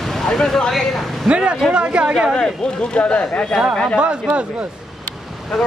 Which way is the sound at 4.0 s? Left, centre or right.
Right.